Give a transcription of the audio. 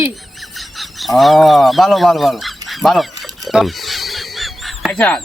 ও, ভালো, ভালো, ভালো, ভালো। আচ্ছা।